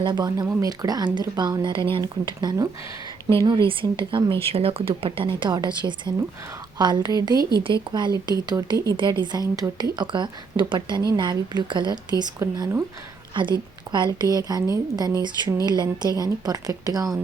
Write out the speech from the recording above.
చాలా బాగున్నాము. మీరు కూడా అందరూ బాగున్నారని అనుకుంటున్నాను. నేను రీసెంట్గా మీషోలో ఒక దుపట్టానైతే ఆర్డర్ చేశాను. ఆల్రెడీ ఇదే క్వాలిటీ తోటి, ఇదే డిజైన్ తోటి ఒక దుపట్టాని navy blue colour తీసుకున్నాను. అది క్వాలిటీయే కానీ దాని చున్నీ లెంతే కానీ పర్ఫెక్ట్గా ఉంది.